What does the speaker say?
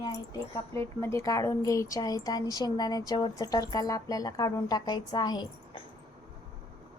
आहे ते एका प्लेटमध्ये काढून घ्यायचे आहेत आणि शेंगदाण्याच्या वरचं टरकाला आपल्याला काढून टाकायचं आहे.